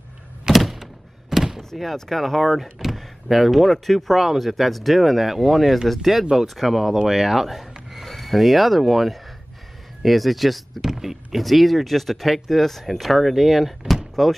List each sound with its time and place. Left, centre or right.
0.5 s door: centre
2.0 s speech: centre
10.8 s speech: centre